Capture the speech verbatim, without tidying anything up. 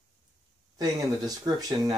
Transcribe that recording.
thing in the description.